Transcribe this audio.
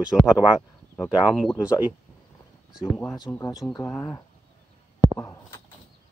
Sướng thật các bạn. Nó cá mút nó dậy. Sướng quá, sướng quá, sướng quá. Wow.